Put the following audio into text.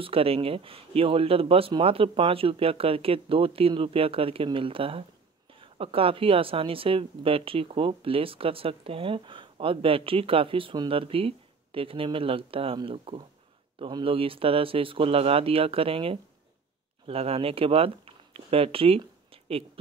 करेंगे। ये होल्डर बस मात्र 5 रुपया करके, 2-3 रुपया करके मिलता है और काफ़ी आसानी से बैटरी को प्लेस कर सकते हैं और बैटरी काफ़ी सुंदर भी देखने में लगता है हम लोग को। तो हम लोग इस तरह से इसको लगा दिया करेंगे। लगाने के बाद बैटरी एक।